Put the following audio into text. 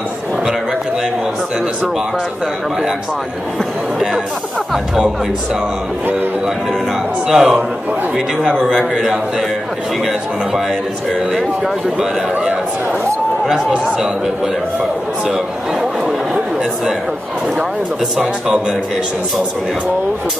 But our record label sent us a box of them by accident, and I told them we'd sell them whether they liked it or not. So we do have a record out there. If you guys want to buy it, it's early. But yeah, we're not supposed to sell it, but whatever, fuck it. So it's there. This song's called Medication. It's also on the album.